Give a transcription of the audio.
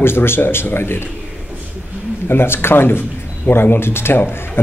Was the research that I did. And that's kind of what I wanted to tell. And